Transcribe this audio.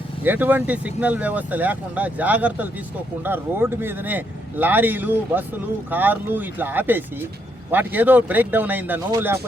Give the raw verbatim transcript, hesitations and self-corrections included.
ఎటువంటి సిగ్నల్ వ్యవస్థ లేకుండా, జాగ్రత్తలు తీసుకోకుండా రోడ్డు మీదనే లారీలు, బస్సులు, కార్లు ఇట్లా ఆపేసి వాటికి ఏదో బ్రేక్ డౌన్ అయిందనో లేకపోతే.